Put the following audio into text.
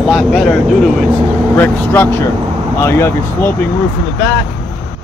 A lot better due to its brick structure. You have your sloping roof in the back.